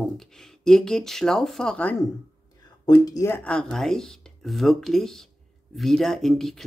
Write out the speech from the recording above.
Ihr geht schlau voran und ihr erreicht wirklich wieder in die